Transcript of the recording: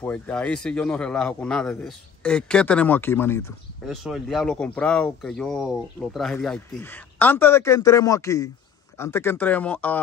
Fuerte. Ahí sí yo no relajo con nada de eso. ¿Qué tenemos aquí, manito? Eso es el diablo comprado que yo lo traje de Haití. Antes de que entremos aquí, antes que entremos a